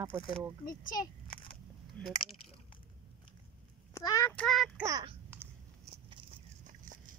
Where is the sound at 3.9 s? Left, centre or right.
Centre.